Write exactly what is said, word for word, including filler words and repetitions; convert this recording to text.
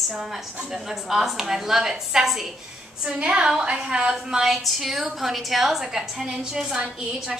So much, Linda. It looks awesome. I love it. Sassy. So now I have my two ponytails. I've got ten inches on each.